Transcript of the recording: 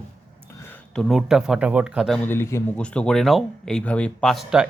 তো নোটটা ফটাফট খাতার মধ্যে লিখে মুখস্থ করে নাও। এইভাবে পাঁচটা।